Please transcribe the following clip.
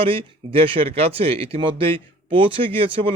দেশের কাছে ইতিমধ্যেই পৌঁছে গিয়েছে বলে।